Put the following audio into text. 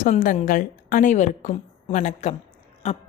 சொந்தங்கள் அனைவருக்கும் வணக்கம்.